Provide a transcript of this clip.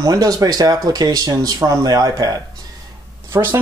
Windows-based applications from the iPad. The first thing